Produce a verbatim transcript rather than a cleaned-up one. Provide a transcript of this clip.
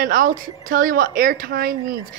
And I'll t- tell you what airtime means.